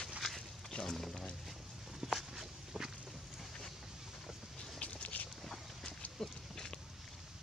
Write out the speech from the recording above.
ចំឡើយ។